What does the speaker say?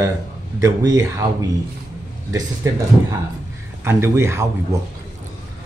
The system that we have and the way how we work.